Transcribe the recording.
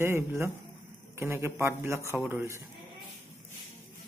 এইবিলাক কেনেকৈ পাতবিলাক খাব ধৰিছে।